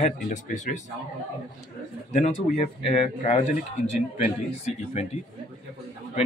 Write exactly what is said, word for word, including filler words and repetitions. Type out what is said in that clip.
Ahead in the space race. Then also we have a cryogenic engine twenty, C E twenty.